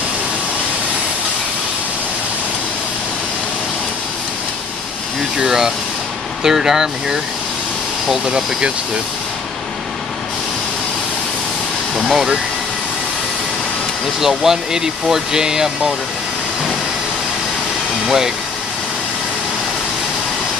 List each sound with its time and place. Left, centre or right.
5.4 s speech: centre
8.3 s speech: right
12.0 s a sound: centre
14.2 s speech: centre
18.0 s speech: centre